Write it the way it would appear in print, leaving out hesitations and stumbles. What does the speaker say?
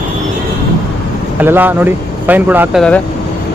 ಅಲ್ಲೆಲ್ಲ ನೋಡಿ, ಫೈನ್ ಕೂಡ ಹಾಕ್ತಾ ಇದ್ದಾರೆ.